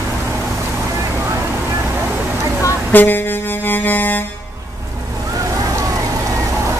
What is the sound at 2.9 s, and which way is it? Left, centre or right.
Vehicle, left.